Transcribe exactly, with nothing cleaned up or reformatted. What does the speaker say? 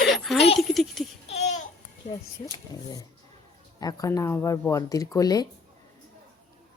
High, টিকি টিকি টিকি। এখন আবার বড়দির কোলে।